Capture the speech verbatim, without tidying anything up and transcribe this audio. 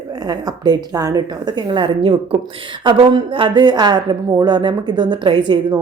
Updated ആണ് കേട്ടോ. അതൊക്കെ ഞങ്ങൾ അറിഞ്ഞു വെക്കും. അപ്പം അത് പറഞ്ഞപ്പോൾ മോള് പറഞ്ഞു, നമുക്കിതൊന്ന് ട്രൈ ചെയ്ത്.